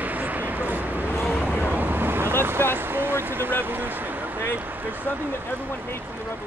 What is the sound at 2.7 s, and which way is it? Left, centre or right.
Speech, right.